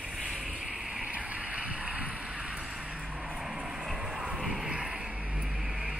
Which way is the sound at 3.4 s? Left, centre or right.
Centre.